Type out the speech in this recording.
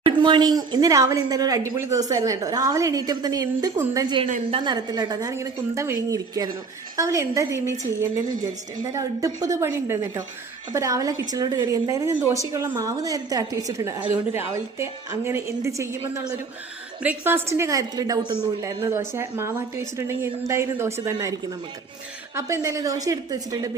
Good morning. ഇന്ന് രാവിലെ എന്തായാലും ഒരു അടിപൊളി ദിവസമായിരുന്നു കേട്ടോ. രാവിലെ എണീറ്റപ്പോൾ തന്നെ എന്ത് കുന്തം ചെയ്യണം എന്താണെന്ന് അറിയത്തില്ല കേട്ടോ. ഞാനിങ്ങനെ കുന്തം വിഴുങ്ങിയിരിക്കുകയായിരുന്നു. രാവിലെ എന്താ ദൈവമേ ചെയ്യേണ്ടതെന്ന് വിചാരിച്ചിട്ട് എന്തായാലും അടുപ്പത് പണി ഉണ്ടായിരുന്നു കേട്ടോ. അപ്പോൾ രാവിലെ കിച്ചണിലോട്ട് കയറി എന്തായാലും ഞാൻ ദോശയ്ക്കുള്ള മാവ് നേരത്തെ ആട്ടി വെച്ചിട്ടുണ്ട്. അതുകൊണ്ട് രാവിലത്തെ അങ്ങനെ എന്ത് ചെയ്യുമെന്നുള്ളൊരു ബ്രേക്ക്ഫാസ്റ്റിന്റെ കാര്യത്തിൽ ഡൗട്ടൊന്നും ഇല്ലായിരുന്നു. ദോശ മാവാട്ടി വെച്ചിട്ടുണ്ടെങ്കിൽ എന്തായാലും ദോശ തന്നെ ആയിരിക്കും നമുക്ക്. അപ്പോൾ എന്തായാലും ദോശ എടുത്ത് വെച്ചിട്ടുണ്ട്.